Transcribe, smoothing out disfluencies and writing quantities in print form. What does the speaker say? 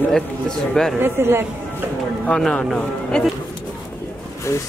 This is better. This is like. Oh, no. This.